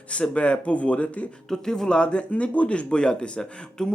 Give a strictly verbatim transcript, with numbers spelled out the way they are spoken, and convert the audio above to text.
Себе поводити, то ти влади не будеш боятися. Тому